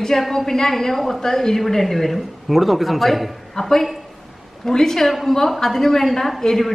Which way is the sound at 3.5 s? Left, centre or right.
Centre.